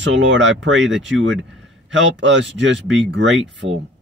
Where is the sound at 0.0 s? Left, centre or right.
Right.